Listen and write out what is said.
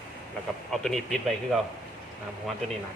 แล้วก็เอาตัวนี้ปิดไว้คือเรานะครับหัวตัวนี้นะ